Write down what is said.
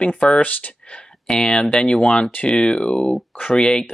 first, and then you want to create